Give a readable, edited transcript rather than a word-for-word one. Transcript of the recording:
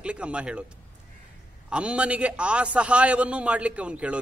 ಅಮ್ಮ ಹೇಳೋದು. ಅಮ್ಮನಿಗೆ ಆ ಸಹಾಯವನ್ನು ಮಾಡ್ಲಿಕ್ಕೆ ಅವನು ಕೇಳೋದು.